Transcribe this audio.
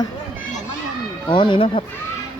อ๋อ นี่นะครับ